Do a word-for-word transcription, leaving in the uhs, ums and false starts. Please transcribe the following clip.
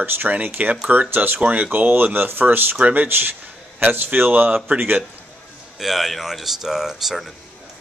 Training camp. Kurt uh, scoring a goal in the first scrimmage has to feel uh, pretty good. Yeah, you know, I just uh, starting to